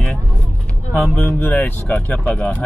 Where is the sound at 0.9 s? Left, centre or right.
Left.